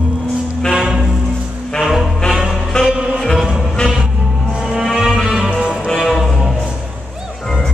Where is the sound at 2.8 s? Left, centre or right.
Centre.